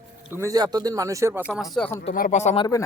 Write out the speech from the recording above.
তুমি যে এতদিন মানুষের পাছা মারছো, এখন তোমার পাছা মারবে না।